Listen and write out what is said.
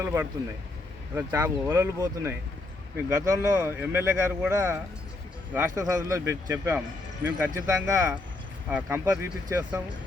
పడుతున్నాయి, అసలు వలలు పోతున్నాయి. మేము గతంలో ఎమ్మెల్యే గారు కూడా రాష్ట్ర సభలో చెప్పాము, మేము ఖచ్చితంగా ఆ కంప తీపిచ్చేస్తాం.